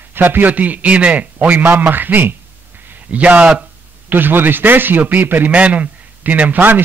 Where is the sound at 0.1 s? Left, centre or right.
Right.